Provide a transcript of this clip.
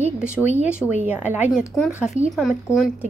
بشوية شوية، العجنة تكون خفيفة ما تكون.